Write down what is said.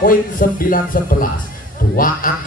Poin 9-11, dua angka.